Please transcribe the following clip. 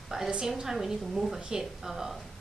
But at the same time, we need to move ahead.